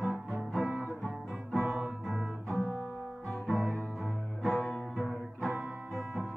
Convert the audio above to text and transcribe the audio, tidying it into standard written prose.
(no speech)